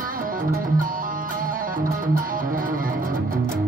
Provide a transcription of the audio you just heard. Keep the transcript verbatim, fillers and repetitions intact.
(no speech)